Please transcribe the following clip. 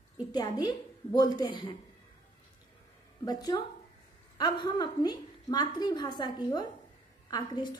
इत्यादि बोलते हैं। बच्चों, अब हम अपनी मातृभाषा की ओर आकृष्ट।